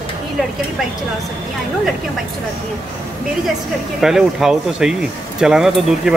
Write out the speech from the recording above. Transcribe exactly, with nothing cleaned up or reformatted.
कि लड़कियां भी बाइक चला सकती हैं। I know लड़कियां बाइक चलाती हैं, मेरी जैसी लड़कियां भी बाइक चला पहले उठाओ तो सही, चलाना तो दूर की बात।